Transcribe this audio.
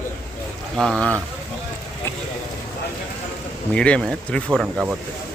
మీడియమే, 3-4 అని కాబట్టి.